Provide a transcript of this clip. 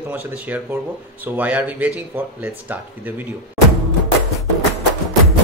তোমার সাথে share করবো। So why are we waiting for, let's start with the video.